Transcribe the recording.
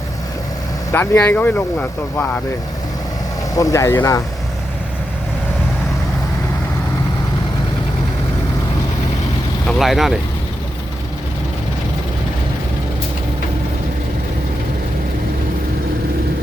ดันยังไงก็ไม่ลงอ่ะต้นว่านี่ ต้นใหญ่อยู่นะ ทำไรน่านี่